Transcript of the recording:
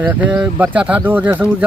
जैसे बच्चा था दो, जैसे।